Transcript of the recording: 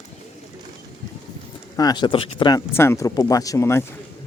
А, ще трошки центру побачимо навіть.